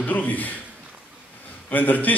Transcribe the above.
Drugih. Vendar.